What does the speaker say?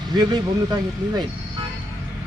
वेगळी भूमिका घेतली जाईल.